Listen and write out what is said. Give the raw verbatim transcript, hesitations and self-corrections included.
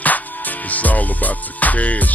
It's all about the cash.